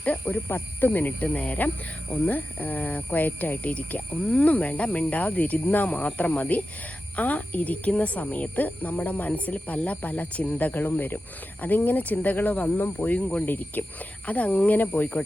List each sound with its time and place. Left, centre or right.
0.0 s speech: left
0.4 s speech: left
12.8 s speech: left
13.1 s speech: left